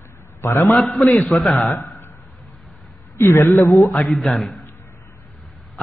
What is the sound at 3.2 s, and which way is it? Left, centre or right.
Mantra, left.